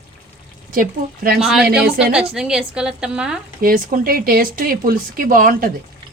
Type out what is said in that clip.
చెప్పు ఫ్రెండ్స్, నేను వేసాను. ఖచ్చితంగా వేసుకోవాలత్తమ్మా. వేసుకుంటే ఈ టేస్ట్ ఈ పులుసుకి బాగుంటుంది.